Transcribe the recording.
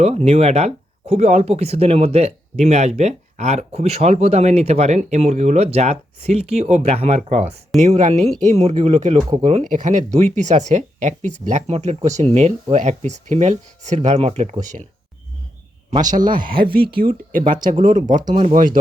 New adult, খুবই অল্প কিছুদিনের মধ্যে ডিমে আসবে আর খুবই স্বল্প দামে নিতে পারেন এই মুরগিগুলো। জাত সিল্কি ও ব্রাহ্মার cross. New running এই মুরগিগুলোকে লক্ষ্য করুন, এখানে দুই পিস আছে, এক piece black mottled Cochin male ও এক piece female silver mottled Cochin. মাশাল্লাহ, হেভি কিউট এই বাচ্চাগুলোর বর্তমান বয়স।